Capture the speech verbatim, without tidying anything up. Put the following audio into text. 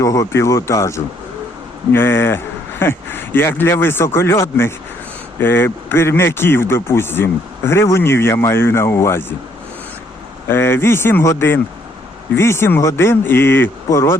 Цього пілотажу. Е, як для високольотних е, перм'яків, допустим, гривунів я маю на увазі. Е, вісім годин. вісім годин і порода.